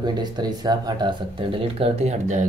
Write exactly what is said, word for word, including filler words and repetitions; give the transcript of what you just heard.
इस तरीके से आप हटा सकते हैं, डिलीट करते ही हट जाएगा।